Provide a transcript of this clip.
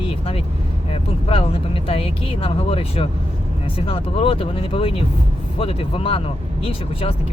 Навіть пункт правил, не пам'ятаю який, нам говорить, що сигнали повороту, вони не повинні вводити в оману інших учасників.